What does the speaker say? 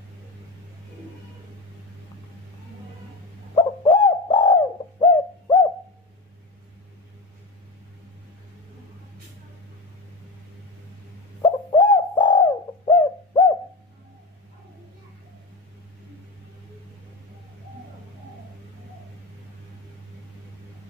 (no speech)